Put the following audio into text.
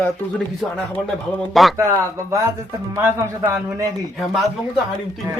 তোর জন্য কিছু আনা খাবার নাই ভালো মন্দ? তা বাবা, মাছ মাংস তো আনবো নাকি? হ্যাঁ, মাছ মাংস তো আনিম, তুই।